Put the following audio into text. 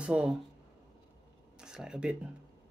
So it's like a bit.